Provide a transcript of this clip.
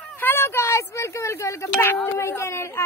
Hello guys, welcome welcome welcome back to my channel.